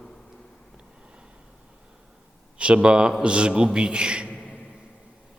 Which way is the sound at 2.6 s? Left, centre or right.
Right.